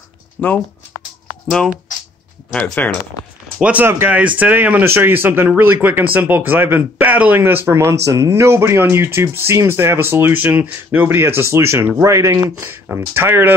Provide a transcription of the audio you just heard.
No? No? Alright, fair enough. What's up, guys? Today I'm going to show you something really quick and simple because I've been battling this for months and nobody on YouTube seems to have a solution. Nobody has a solution in writing. I'm tired of